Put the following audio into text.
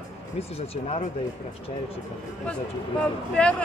Misliš da će narod da ih raščereči kad izađu u reality?